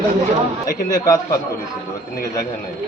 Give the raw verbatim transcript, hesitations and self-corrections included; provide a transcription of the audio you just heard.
এখান থেকে কাজ ফাজ করেছিল, এখান থেকে জায়গা নেই।